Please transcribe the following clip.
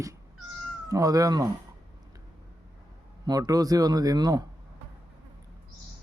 അതേന്നോ? മൊട്ടൂസി വന്ന് തിന്നോ.